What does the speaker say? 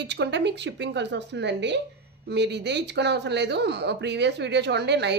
ఇచ్చుకుంటే మీకు షిప్పింగ్ కలిసి వస్తుందండి. మీరు ఇదే ఇచ్చుకునే అవసరం లేదు. ప్రీవియస్ వీడియో చూడండి.